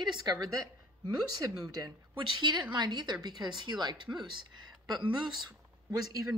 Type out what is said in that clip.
He discovered that Moose had moved in, which he didn't mind either because he liked Moose. But Moose was even